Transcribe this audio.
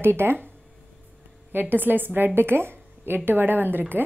தட்டிட்டேன். 8 slice ப்ரெட்டுக்கு 8 வடை வந்திருக்கு.